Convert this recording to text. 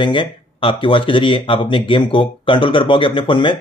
आपकी वॉच के जरिए आप अपने गेम को कंट्रोल कर पाओगे अपने फोन में।